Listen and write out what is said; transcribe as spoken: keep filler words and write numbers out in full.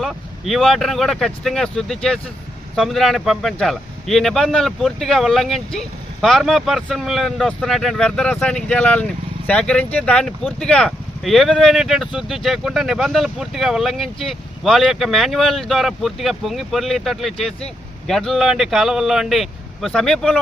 ఈ వాటర్ని కూడా ఖచ్చితంగా శుద్ధి చేసి సముద్రాన్ని పంపించాలి. ఈ నిబంధనలు పూర్తిగా ఉల్లంఘించి ఫార్మా పరిశ్రమల నుండి వస్తున్నటువంటి వ్యర్థ రసాయనిక జలాలని సేకరించి దాన్ని పూర్తిగా ఏ విధమైనటువంటి శుద్ధి చేయకుండా నిబంధనలు పూర్తిగా ఉల్లంఘించి వాళ్ళ యొక్క మాన్యువల్ ద్వారా పూర్తిగా పొంగి పొర్లేటట్లు చేసి గడ్డల్లో అండి, కాలువల్లో అండి, సమీపంలో.